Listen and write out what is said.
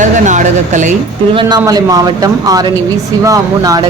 நாடகக்கலை திருவண்ணாமலை மாவட்டம் Arani we. Siva Ammu நாடக.